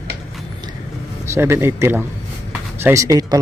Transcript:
780 lang. Size 8 pala.